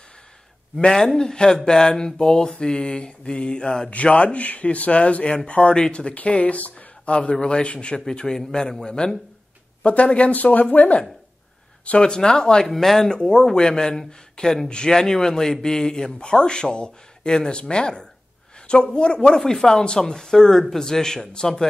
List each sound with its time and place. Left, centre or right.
0.9 s speech: centre
3.9 s a man's voice: left
7.3 s speech: left
9.8 s a man's voice: left
12.0 s speech: centre
12.6 s speech: centre
13.2 s speech: centre